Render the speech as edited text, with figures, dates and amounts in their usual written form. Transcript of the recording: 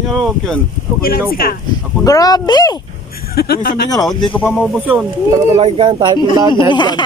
Okay lang sika. Grabe! Yung isang bingalaw, hindi ko pa maubos yun. Taga lagi ka, tayo lagi.